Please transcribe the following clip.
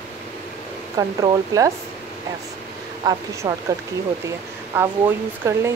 Control+F आपकी shortcut की होती है, आप वो यूज़ कर लें।